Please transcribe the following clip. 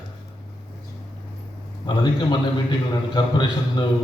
ನಾನು ಅದಕ್ಕೆ ಮೊನ್ನೆ ಮೀಟಿಂಗ್ ನಾನು ಕಾರ್ಪೊರೇಷನ್.